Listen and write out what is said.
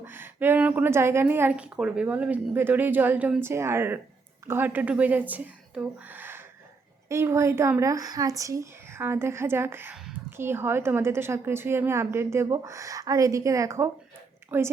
বেরোনোর কোনো জায়গা নেই, আর কি করবে বলো, ভেতরেই জল জমছে আর ঘরটা ডুবে যাচ্ছে। তো এই ভয়ে তো আমরা আছি, আর দেখা যাক কী হয়। তোমাদের তো সব কিছুই আমি আপডেট দেবো। আর এদিকে দেখো ওই যে।